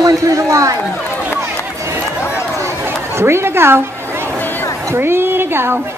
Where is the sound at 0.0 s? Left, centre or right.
Right.